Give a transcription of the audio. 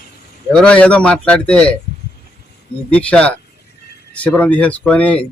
ఎవరో ఏదో మాట్లాడితే ఈ దీక్ష శిబిరం తీసేసుకొని.